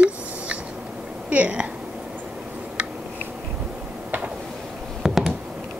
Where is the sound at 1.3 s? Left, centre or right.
Right.